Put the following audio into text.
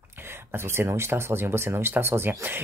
Mas você não está sozinho, você não está sozinha.